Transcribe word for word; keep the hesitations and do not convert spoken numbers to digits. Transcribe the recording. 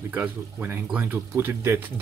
Because when I'm going to put it that.